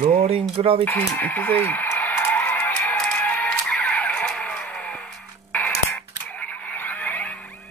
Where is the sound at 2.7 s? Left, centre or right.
Left.